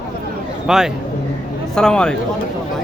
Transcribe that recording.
ভাই, সালামু আলাইকুম।